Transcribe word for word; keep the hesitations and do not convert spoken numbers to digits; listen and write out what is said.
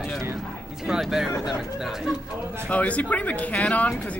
Yeah. He's probably better with them than I am. Oh, is he putting the can on because